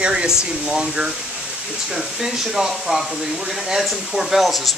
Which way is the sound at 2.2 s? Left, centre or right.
Centre.